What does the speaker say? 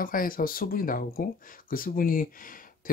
사과에서 수분이 나오고 그 수분이